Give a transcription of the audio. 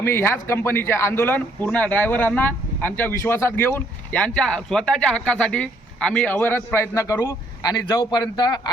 आम्ही ह्याच कंपनीचे आंदोलन पूर्ण ड्रायव्हरांना आमच्या विश्वासात घेऊन यांच्या स्वतःच्या हक्कासाठी आम्ही अविरत प्रयत्न करू आणि जोपर्यंत.